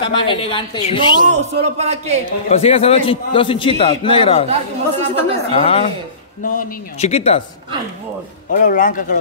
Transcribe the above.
Está más elegante. No, solo para qué. Consígase dos hinchitas negras. Dos hinchitas negras. Ajá. No, niño. Chiquitas. Ay, voy. Hola, blanca, creo.